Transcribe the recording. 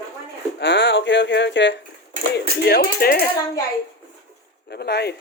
โอเคโอเคโอเค นี่เดี๋ยวเจ๊ ลังใหญ่ ไม่เป็นไร